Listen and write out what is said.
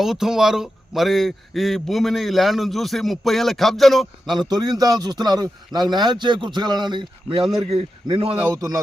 ప్రభుత్వం వారు మరి ఈ భూమిని, ఈ ల్యాండ్ను చూసి 30 ఏళ్ళ కబ్జాను నన్ను తొలగించాలని చూస్తున్నారు. నాకు న్యాయం చేకూర్చగలనని మీ అందరికీ నిన్ను అవుతున్నా.